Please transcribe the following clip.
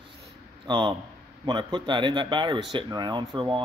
When I put that in, that battery was sitting around for a while.